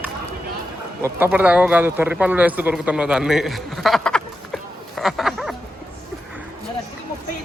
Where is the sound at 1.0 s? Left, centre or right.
Centre.